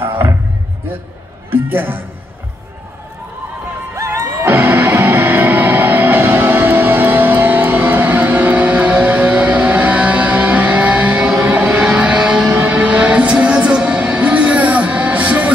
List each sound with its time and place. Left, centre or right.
0.0 s speech: right
1.5 s a man's voice: right
3.9 s music: right; by 15.5 s centre